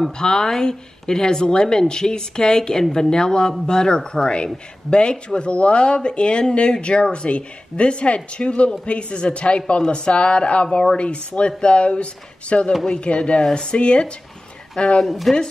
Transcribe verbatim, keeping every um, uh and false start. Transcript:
Pie. It has lemon cheesecake and vanilla buttercream. Baked with love in New Jersey. This had two little pieces of tape on the side. I've already slit those so that we could uh, see it. Um, this